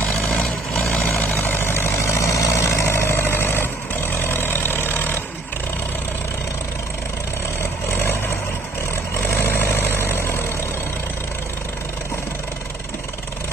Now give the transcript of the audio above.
(no speech)